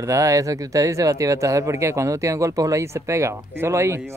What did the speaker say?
¿Verdad? Eso que usted dice, va, tío, a ver por qué cuando uno tiene un golpe solo ahí se pega, ¿va? Solo ahí.